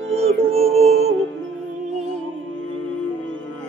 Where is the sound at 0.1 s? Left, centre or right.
Right.